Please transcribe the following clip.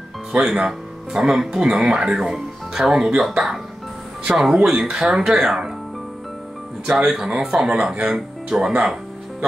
所以呢，咱们不能买这种开光度比较大的。像如果已经开成这样了，你家里可能放不了2天就完蛋了。要。